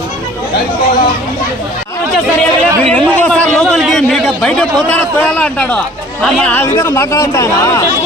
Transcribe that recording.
మీరు ఎందుకు వస్తారు లోపలికి? మీకు బయట పోతారా తోయాలా అంటాడు. ఆ విధంగా మాట్లాడచ్చు ఆయన.